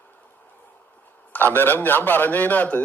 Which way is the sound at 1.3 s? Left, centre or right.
Left.